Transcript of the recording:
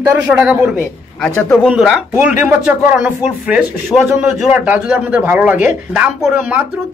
1300 টাকা পড়বে। আচ্ছা তো বন্ধুরা, ফুল ডিম বাচ্চা করানো ফুল ফ্রেশ সোয়াচন্দ্র জোড়াটা যদি আপনাদের ভালো লাগে দাম পড়বে মাত্র